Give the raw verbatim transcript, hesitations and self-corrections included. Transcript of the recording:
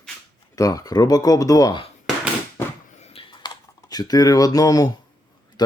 Так, Робокоп два. чотири в одному.